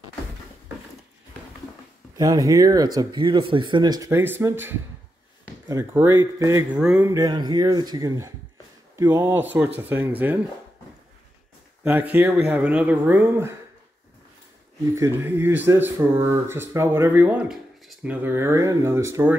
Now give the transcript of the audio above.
Down here, it's a beautifully finished basement. Got a great big room down here that you can do all sorts of things in. Back here we have another room. You could use this for just about whatever you want. Just another area, another storage.